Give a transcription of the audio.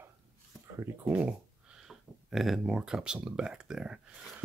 Pretty cool. And more cups on the back there.